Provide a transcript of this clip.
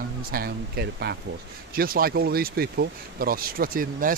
Town Kato Paphos. Just like all of these people that are strutting their